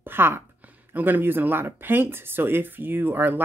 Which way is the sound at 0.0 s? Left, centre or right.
Right.